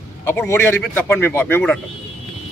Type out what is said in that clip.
అప్పుడు మోడీ గారు చెప్పింది తప్పని మేము కూడా అంటాం.